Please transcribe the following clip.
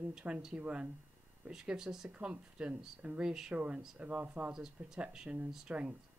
121, which gives us the confidence and reassurance of our Father's protection and strength.